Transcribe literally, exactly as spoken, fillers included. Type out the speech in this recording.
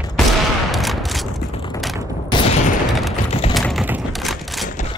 (no speech)